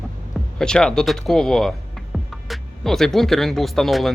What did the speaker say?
Хоча додатково, ну, цей бункер, він був встановлений.